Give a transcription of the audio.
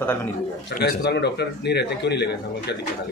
अस्पताल में नहीं ले गए। सरकारी अस्पताल में डॉक्टर नहीं रहते, क्यों नहीं ले गए? क्या दिक्कत आ गई?